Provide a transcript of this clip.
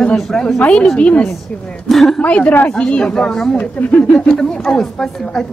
Мои любимые, мои дорогие. Кому это? Это мне? Ой, спасибо. А это